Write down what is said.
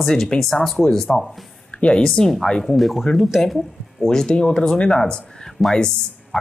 De pensar nas coisas e tal. E aí sim, aí com o decorrer do tempo, hoje tem outras unidades. Mas a